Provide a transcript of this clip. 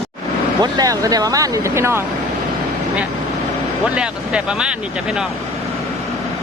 บดแล้วก็ได้ประมาณนี้จ้ะพี่น้อง เนี่ย บดแล้วก็ได้ประมาณนี้จ้ะพี่น้อง